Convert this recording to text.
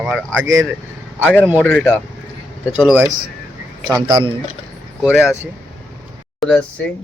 আমার আগের মডেলটা। তো চলো গাইস, চান টান করে আসি, চলে আসছি।